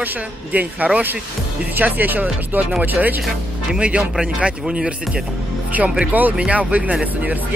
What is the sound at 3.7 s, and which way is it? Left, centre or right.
Speech, right.